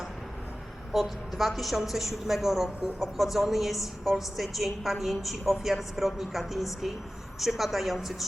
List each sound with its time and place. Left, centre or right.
0.9 s a woman's voice: centre